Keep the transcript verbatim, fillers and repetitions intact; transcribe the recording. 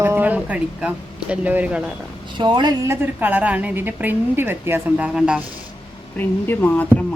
നമുക്ക് അടിക്കാം. എല്ലാം ഒരു കളറാണ്. ഷോൾ എല്ലാതൊരു കളറാണ്. ഇതിന്റെ പ്രിന്റ് വ്യത്യാസം ഉണ്ടാ, കണ്ട? പ്രിന്റ് മാത്രം.